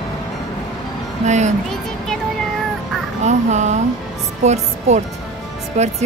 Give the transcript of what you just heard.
Nagyon. Ага, спорт, спорт.